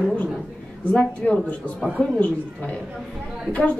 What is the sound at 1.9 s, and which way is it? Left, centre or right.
Speech, centre.